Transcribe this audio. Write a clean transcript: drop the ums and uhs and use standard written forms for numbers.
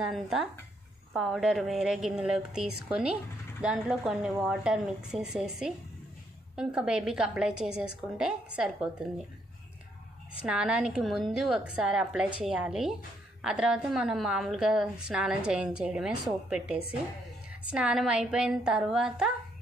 అంతా పౌడర్ వేరే గిన్నెలోకి తీసుకొని దాంట్లో కొన్ని వాటర్ మిక్స్ చేసేసి ఇంకా బేబీకి అప్లై చేసేసుకుంటే సరిపోతుంది. స్నానానికి ముందు ఒకసారి అప్లై చేయాలి. ఆ తర్వాత మనం మామూలుగా స్నానం చేయించేయడమే, సోప్ పెట్టేసి. స్నానం అయిపోయిన తర్వాత.